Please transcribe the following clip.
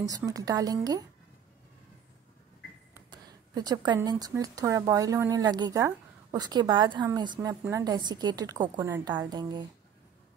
Milk डालेंगे। फिर जब कंडेंस मिल्क थोड़ा बॉईल होने लगेगा उसके बाद हम इसमें अपना डेसिकेटेड कोकोनट डाल देंगे।